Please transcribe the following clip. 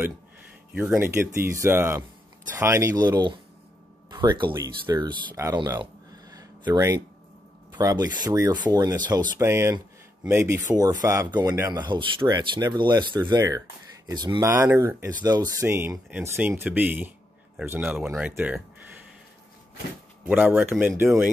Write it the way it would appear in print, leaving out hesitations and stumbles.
You're going to get these tiny little pricklies. There's, I don't know, there ain't probably 3 or 4 in this whole span, maybe 4 or 5 going down the whole stretch. Nevertheless, they're there. As minor as those seem and seem to be, there's another one right there. What I recommend doing